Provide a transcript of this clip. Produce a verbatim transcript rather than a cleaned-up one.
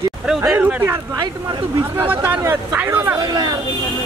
अरे उधर यार लाइट मार, तू बीच में मत आने यार, साइड हो ना।